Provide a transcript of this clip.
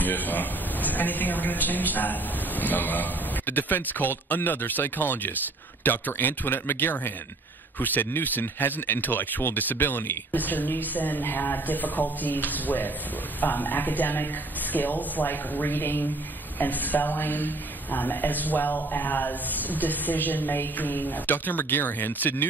Yes, ma'am. Is there anything ever going to change that? No, ma'am. The defense called another psychologist, Dr. Antoinette McGarrahan, who said Newson has an intellectual disability. Mr. Newson had difficulties with academic skills like reading and spelling, as well as decision making. Dr. McGarrahan said